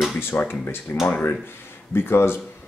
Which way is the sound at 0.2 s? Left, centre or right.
Left.